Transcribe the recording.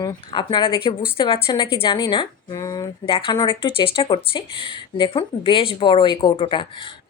আপনারা দেখে বুঝতে পারছেন নাকি জানি না, দেখানোর একটু চেষ্টা করছি। দেখুন বেশ বড় এই কৌটোটা।